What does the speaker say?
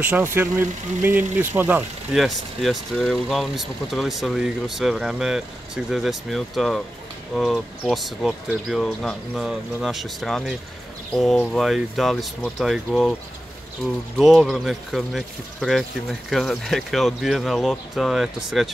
Šanse jer mi nismo dali. Jest. Uglavnom mi smo kontrolisali igru sve vreme, svih 90 minuta, posed lopte je bio na našoj strani. Dali smo taj gol. Dobro, neki prekid, neka odbijena lopta, eto, sreća.